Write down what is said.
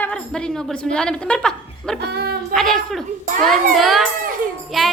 ಬರ್ರಿ, ನೀವು ಹೋಗ್ಬಿಡಿ ಸುಮ್ಮನೆ. ಬರ್ಪ ಬರ್ಪ. ಅದೇ ಎಷ್ಟು ಬಿಡು. ಒಂದು.